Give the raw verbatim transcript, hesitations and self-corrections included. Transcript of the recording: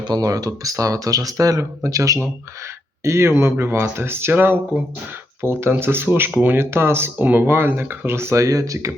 Планую тут поставити вже стелю натяжну і вмеблювати стиралку, полотенцесушку, унітаз, умивальник, вже все є, тільки.